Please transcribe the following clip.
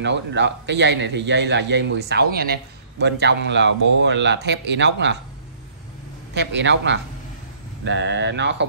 Nối đó, cái dây này thì dây là dây 16 nha anh em. Bên trong là bộ là thép inox nè, thép inox nè, để nó không.